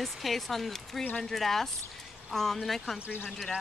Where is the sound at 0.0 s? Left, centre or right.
Centre.